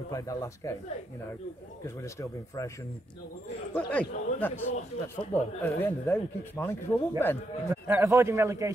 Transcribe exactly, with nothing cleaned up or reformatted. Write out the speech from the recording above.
We played that last game, you know, because we'd have still been fresh. And but hey, that's that's football. At the end of the day, we keep smiling because we're one, Ben. Uh, avoiding relegation.